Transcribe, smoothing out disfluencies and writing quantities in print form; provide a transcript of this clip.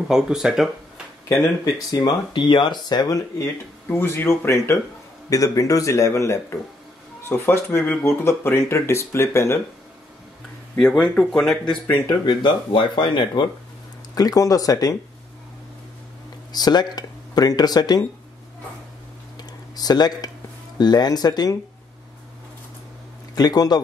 How to set up Canon Pixma TR7820 printer with a Windows 11 laptop. So first we will go to the printer display panel. We are going to connect this printer with the Wi-Fi network. Click on the setting, select printer setting, select LAN setting, click on the